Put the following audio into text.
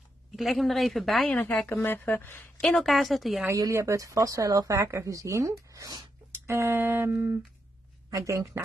Ik leg hem er even bij en dan ga ik hem even in elkaar zetten. Ja, jullie hebben het vast wel al vaker gezien. Maar ik denk, nou,